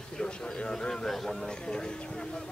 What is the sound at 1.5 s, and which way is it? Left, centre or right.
Speech, centre.